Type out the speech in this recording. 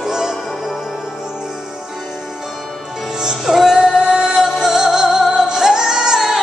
Breath of